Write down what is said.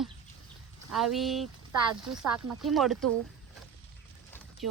આવી તાજું શાક નથી મળતું.